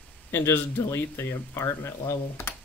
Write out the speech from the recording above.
And just delete the apartment level.